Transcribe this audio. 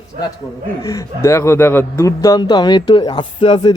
গাছ করবো কি? দেখো দেখো দুর্দান্ত। আমি একটু আস্তে আস্তে।